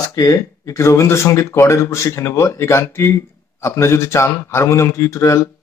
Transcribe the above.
আজকে একটি রবীন্দ্রসঙ্গীত কর্ডের উপর শিখে নেব। এই গানটি আপনারা যদি চান হারমোনিয়াম টিউটোরিয়াল।